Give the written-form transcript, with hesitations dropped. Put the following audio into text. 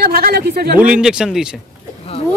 ভুল ইঞ্জেকশন দিয়েছে।